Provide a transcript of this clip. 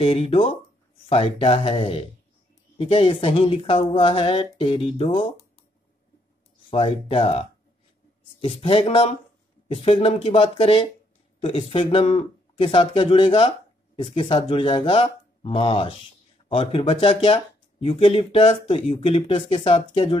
Pteridophyta है। ठीक है, ये सही लिखा हुआ है, pteridophyta. Sphagnum, sphagnum की बात करें तो स्फेग्नम के साथ क्या जुड़ेगा? इसके साथ जुड़ जाएगा मार्श। और फिर बचा क्या? यूकेलिप्टस, तो यूकेलिप्टस के साथ क्या जुड़ेगा?